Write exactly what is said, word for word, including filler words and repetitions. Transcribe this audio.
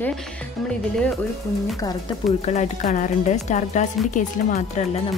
നമ്മളിതിൽ ഒരു കുഞ്ഞു കറുത്ത പുഴുക്കളായിട്ട് കാണാറുണ്ട്. സ്റ്റാർ ഗ്രാസിന്റെ കേസിൽ മാത്രമല്ല.